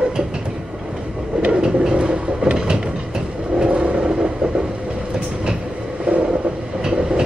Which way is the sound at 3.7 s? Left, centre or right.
Right.